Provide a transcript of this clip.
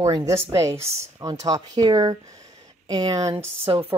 Pouring this base on top here. And so for